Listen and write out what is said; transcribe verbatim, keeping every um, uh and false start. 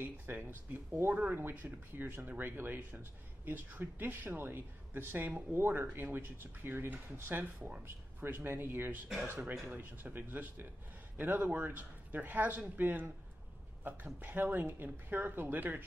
Things, the order in which it appears in the regulations is traditionally the same order in which it's appeared in consent forms for as many years as the regulations have existed. In other words, there hasn't been a compelling empirical literature.